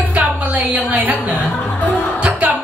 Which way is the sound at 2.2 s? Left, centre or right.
Right.